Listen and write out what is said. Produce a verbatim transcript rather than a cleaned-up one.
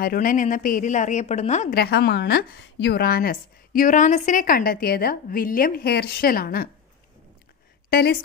അരുണൻ എന്ന പേരിൽ അറിയപ്പെടുന്ന ഗ്രഹമാണ് യുറാനസ്. യുറാനസിനെ കണ്ടെത്തിയത് വില്യം ഹെർഷലാണ്. ടെലിസ്.